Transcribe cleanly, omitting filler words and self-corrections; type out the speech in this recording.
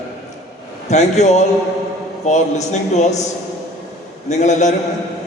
Thank you all for listening to us. നിങ്ങളെല്ലാവരും.